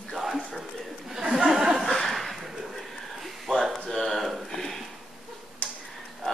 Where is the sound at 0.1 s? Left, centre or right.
Centre.